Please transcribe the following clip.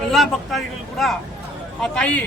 ಎಲ್ಲ ಭಕ್ತಾದಿಗಳು ಕೂಡ ಆ ತಾಯಿ.